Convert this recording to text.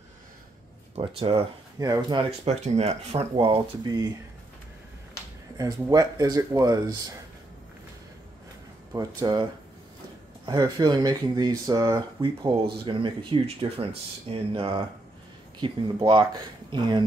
But yeah, I was not expecting that front wall to be as wet as it was. But I have a feeling making these weepholes is going to make a huge difference in keeping the block and